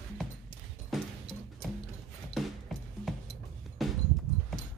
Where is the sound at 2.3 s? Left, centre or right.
Centre.